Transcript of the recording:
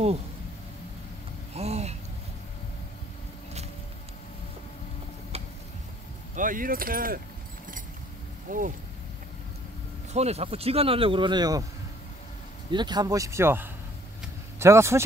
이렇게 손에 자꾸 쥐가 나려고 그러네요. 이렇게 한번 보십시오. 제가.